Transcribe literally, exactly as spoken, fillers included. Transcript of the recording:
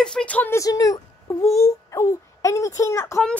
Every time there's a new war or enemy team that comes,